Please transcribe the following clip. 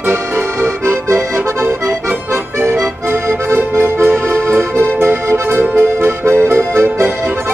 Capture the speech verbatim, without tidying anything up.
(no speech)